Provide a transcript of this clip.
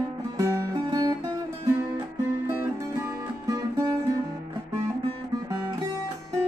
(no speech)